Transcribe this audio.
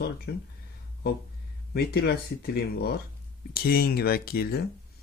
Misol uchun, hop, metilasetilen bor. Keyingi vakili.